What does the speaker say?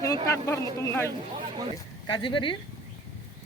কোনো থাকবার মতন নাই। কাজীবাড়ির।